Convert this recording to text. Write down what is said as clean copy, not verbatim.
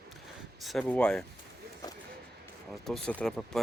Все буває. Але то все треба.